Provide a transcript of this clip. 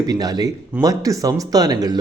പിന്നാലെ മറ്റ് സംസ്ഥാനങ്ങളിലും.